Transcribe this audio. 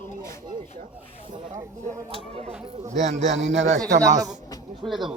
দেন দেন, ইনারা একটা মাছ খুলে দেবো।